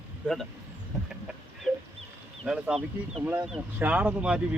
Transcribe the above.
കേട്ടോ, എന്താണ് സഭയ്ക്ക് നമ്മളെ ഷാറൊന്ന് മാറ്റി.